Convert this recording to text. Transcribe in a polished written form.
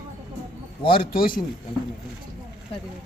వారు తోసింది ఎంత మేడం?